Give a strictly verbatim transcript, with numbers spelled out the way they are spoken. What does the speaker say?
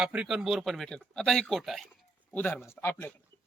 African bore पण भेटेल. आता ही कोट आहे उदाहरणार्थ आपल्याकडे.